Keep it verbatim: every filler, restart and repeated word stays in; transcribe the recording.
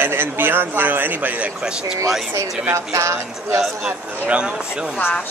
And, and beyond, you know, anybody that questions why you would do it beyond uh, the, the realm of the films.